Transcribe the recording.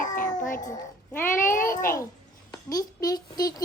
પછી ના.